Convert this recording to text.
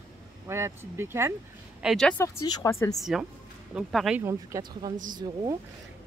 Voilà la petite bécane. Elle est déjà sortie, je crois, celle-ci. Hein. Donc pareil, vendu 90 €.